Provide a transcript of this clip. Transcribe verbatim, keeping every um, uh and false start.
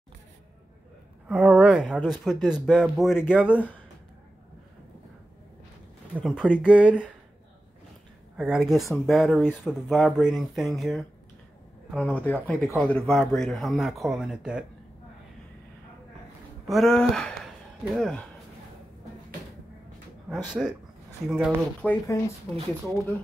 All right, I just put this bad boy together. Looking pretty good. I gotta get some batteries for the vibrating thing here. I don't know what they, I think they call it a vibrator. I'm not calling it that. But, uh, yeah. That's it. It's even got a little playpen when he gets older.